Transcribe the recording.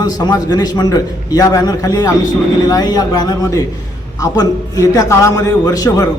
समाज गणेश मंडळ या बॅनरखाली आम्ही सुरू केलेला आहे. या बॅनरमध्ये आपण येत्या काळामध्ये वर्षभर.